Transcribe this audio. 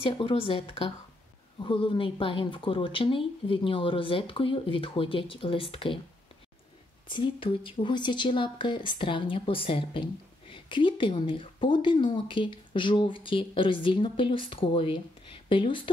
У розетках. Головний пагін вкорочений, від нього розеткою відходять листки. Цвітуть гусячі лапки з травня по серпень. Квіти у них поодинокі, жовті, роздільно-пелюсткові. Пелюсток